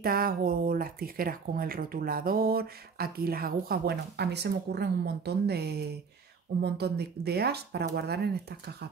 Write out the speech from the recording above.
O las tijeras con el rotulador, aquí las agujas. Bueno, a mí se me ocurren un montón de as para guardar en estas cajas.